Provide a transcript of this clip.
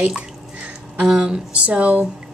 So.